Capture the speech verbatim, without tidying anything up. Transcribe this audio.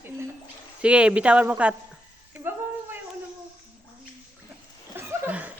Sige, bitawan mo, Kat. Ibaba mo pa yung ulo mo.